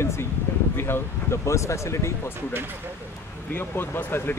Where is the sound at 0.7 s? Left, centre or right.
Left.